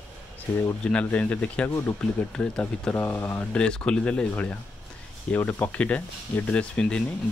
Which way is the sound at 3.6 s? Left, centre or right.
Centre.